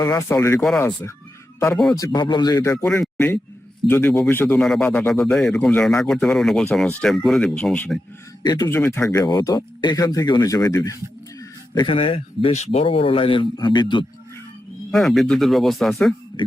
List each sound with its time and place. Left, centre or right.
0.0 s speech: centre
2.1 s speech: centre
2.7 s speech: centre
8.4 s speech: centre
14.9 s speech: centre